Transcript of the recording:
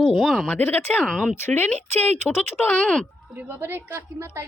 ও আমাদের কাছে আম ছিঁড়ে নিচ্ছে, এই ছোট ছোট আম। ওরে বাবারে কাকিমা, তাই।